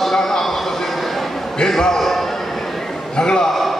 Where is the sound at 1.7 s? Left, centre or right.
Centre.